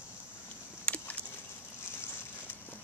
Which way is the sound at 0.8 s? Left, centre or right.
Left.